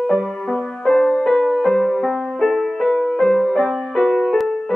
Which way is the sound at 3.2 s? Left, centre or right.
Centre.